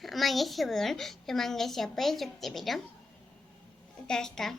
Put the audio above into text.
Among Us yapıyorum. Among Us yapmayı çok seviyorum. Arkadaşlar.